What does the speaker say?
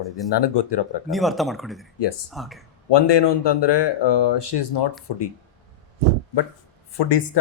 ನನಗೆ ಗೊತ್ತಿರೋ ಪ್ರಕಾರ. ನೀವು ಅರ್ಥ ಮಾಡ್ಕೊಂಡಿದ್ದೀರಿ. ಎಸ್. ಒಂದೇನು ಅಂತಂದರೆ, she is not foodie, but food ಇಷ್ಟ.